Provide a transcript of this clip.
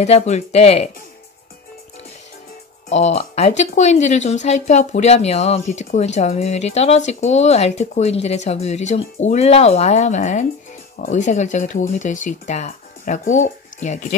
내다볼 때 알트코인들을 좀 살펴보려면 비트코인 점유율이 떨어지고 알트코인들의 점유율이 좀 올라와야만 의사결정에 도움이 될 수 있다라고 이야기를.